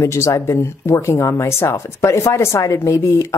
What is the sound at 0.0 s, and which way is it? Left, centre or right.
Speech, left.